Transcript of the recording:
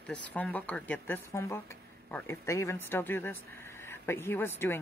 This phone book or get this phone book, or if they even still do this. But he was doing